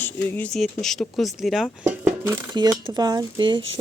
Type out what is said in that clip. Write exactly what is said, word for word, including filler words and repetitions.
yüz yetmiş dokuz lira bir fiyatı var ve